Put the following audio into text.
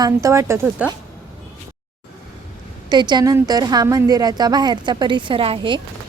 शांत वाटत होतं. त्याच्यानंतर हा मंदिराचा बाहेरचा परिसर आहे.